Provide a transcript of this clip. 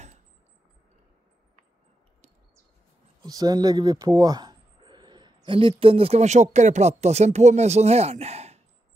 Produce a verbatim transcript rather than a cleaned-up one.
Och sen lägger vi på en liten, det ska vara en tjockare platta. Sen på med en sån här.